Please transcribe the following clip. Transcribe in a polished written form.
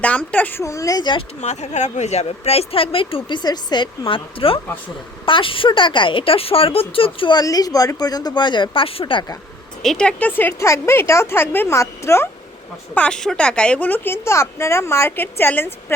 দামটা শুনলে জাস্ট মাথা খারাপ হয়ে যাবে। প্রাইস থাকবে টু পিসের সেট মাত্র 500 টাকা। 500 টাকায়। এটা সর্বোচ্চ 44 বডি পর্যন্ত পাওয়া যাবে, 500 টাকা। এটা একটা সেট থাকবে, এটাও থাকবে মাত্র 500 টাকা। এগুলো কিন্তু আপনারা মার্কেট চ্যালেঞ্জ।